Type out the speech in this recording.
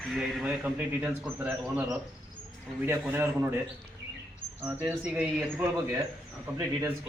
ಈಗ ಇದ್ರ ಬಗ್ಗೆ ಕಂಪ್ಲೀಟ್ ಡೀಟೇಲ್ಸ್ ಕೊಡ್ತಾರೆ ಓನರು. ವಿಡಿಯೋ ಕೊನೆವರೆಗೂ ನೋಡಿ. ತೇಜಸ್, ಈಗ ಈ ಎತ್ತುಗಳ ಬಗ್ಗೆ ಕಂಪ್ಲೀಟ್ ಡೀಟೇಲ್ಸ್.